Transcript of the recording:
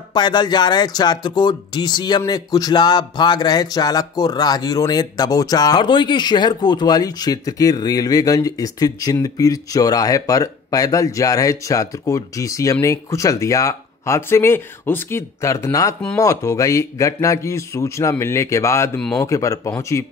पैदल जा रहे छात्र को डीसीएम ने कुचला, भाग रहे चालक को राहगीरों ने दबोचा। हरदोई के शहर कोतवाली क्षेत्र के रेलवेगंज स्थित जिंदपीर चौराहे पर पैदल जा रहे छात्र को डीसीएम ने कुचल दिया। हादसे में उसकी दर्दनाक मौत हो गई। घटना की सूचना मिलने के बाद मौके पर पहुंची।